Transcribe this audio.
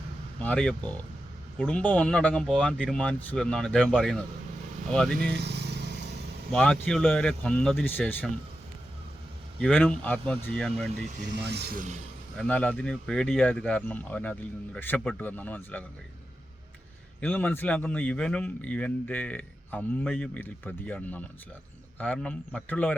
മാറിയപ്പോൾ കുടുംബം ഒന്നടങ്കം പോകാൻ തീരുമാനിച്ചു എന്നാണ് ഇദ്ദേഹം പറയുന്നത്. അപ്പോൾ അതിന് ബാക്കിയുള്ളവരെ കൊന്നതിന് ശേഷം ഇവനും ആത്മഹത്യ ചെയ്യാൻ വേണ്ടി തീരുമാനിച്ചു എന്ന്. എന്നാൽ അതിന് പേടിയായത് കാരണം അവൻ അതിൽ നിന്ന് രക്ഷപ്പെട്ടു എന്നാണ് മനസ്സിലാക്കാൻ കഴിയുന്നത്. ഇതിൽ നിന്ന് മനസ്സിലാക്കുന്നത് ഇവനും ഇവന്റെ അമ്മയും ഇതിൽ പ്രതിയാണെന്നാണ് മനസ്സിലാക്കുന്നത്. കാരണം മറ്റുള്ളവർ.